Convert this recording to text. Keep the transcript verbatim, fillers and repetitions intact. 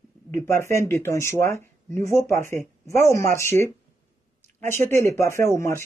Du parfum de ton choix, nouveau parfum. Va au marché, acheter les parfums au marché.